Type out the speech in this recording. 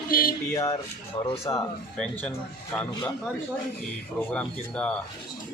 ఎన్టీఆర్ భరోసా pension కానుక ఈ programme కింద.